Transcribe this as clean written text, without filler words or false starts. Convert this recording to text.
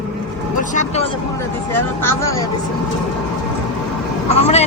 ওই 7টা বাজে ফুলটা দিছে, আর তাজা হয়ে গেছে। আমার মনে হয়।